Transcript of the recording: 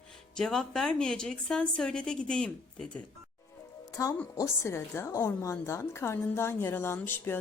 Cevap vermeyeceksen söyle de gideyim," dedi. Tam o sırada ormandan karnından yaralanmış bir